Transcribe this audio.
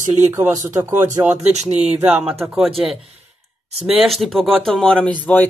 Likova su takođe odlični i veoma takođe smešni, pogotovo moram izdvojiti.